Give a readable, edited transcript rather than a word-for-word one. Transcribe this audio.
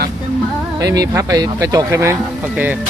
ไม่มีพับไอ้กระจกใช่ไหมโอเค